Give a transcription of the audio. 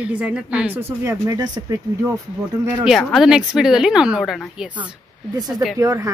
Designer pants also we have made a separate video of bottom wear also. ಅದು next ವಿಡಿಯೋದಲ್ಲಿ ನಾವು ನೋಡೋಣ. S. This is the pure.